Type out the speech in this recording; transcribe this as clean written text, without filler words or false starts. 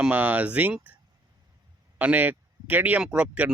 ઝીંક અને કેડિયમ crop care.